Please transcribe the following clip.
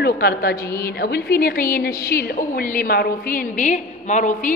القرطاجيين أو الفينيقيين الشيء الأول اللي معروفين به، معروفين.